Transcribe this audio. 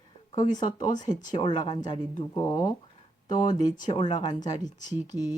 거기서 또 3치 올라간 자리 누고, 또 4치 올라간 자리 지기.